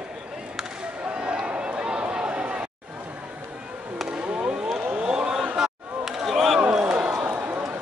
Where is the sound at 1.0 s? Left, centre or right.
Right.